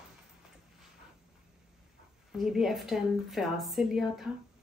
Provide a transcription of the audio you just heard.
ये भी F10 Fayaz से लिया था।